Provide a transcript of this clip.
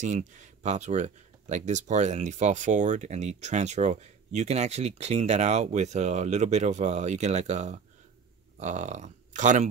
Seen pops where like this part and they fall forward and they transfer. You can actually clean that out with a little bit of you can like a cotton.